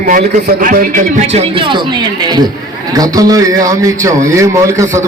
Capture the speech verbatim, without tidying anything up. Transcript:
మౌలిక సదుపాయాలు కల్పించి అందిస్తాం. అదే, గతంలో ఏ హామీ ఇచ్చాం, ఏ మౌలిక సదుపాయాలు.